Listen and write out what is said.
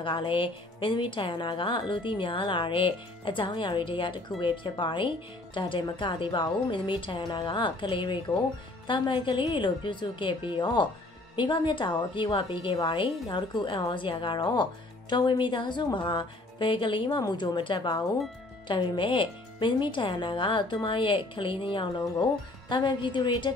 ကလည်း မင်းသမီးဒိုင်ယာနာကလူသိများလာတဲ့အကြောင်းအရာတွေတရားတစ်ခုပဲဖြစ်ပါတယ်။ဒါတည်းမကသေးပါဘူး။မင်းသမီးဒိုင်ယာနာကကလေးတွေကိုတာမန်ကလေးတွေလိုပြုစုခဲ့ပြီးတော့မိဘမြတ်တာကိုအပြည့်အဝပေးခဲ့ပါတယ်။နောက်တစ်ခုအံ့ဩစရာကတော့တော်ဝင်မိသားစုမှာဘယ်ကလေးမှမူကြိုမတက်ပါဘူး။ဒါပေမဲ့မင်းသမီးဒိုင်ယာနာကသူမရဲ့ကလေးနှစ်ယောက်လုံးကိုတာမန်ပြည်သူတွေတက်